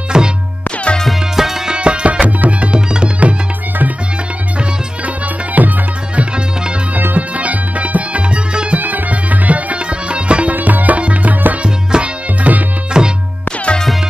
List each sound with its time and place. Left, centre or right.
0.1 s music: centre
0.9 s music: left
1.3 s music: centre
1.8 s tabla: right
4.6 s music: right
8.8 s music: right
10.5 s music: right
11.6 s tabla: right
12.9 s music: centre